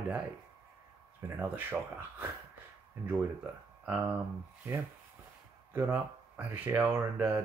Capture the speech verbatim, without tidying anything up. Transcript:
Day. It's been another shocker. Enjoyed it though. Um, yeah, got up, had a shower, and uh,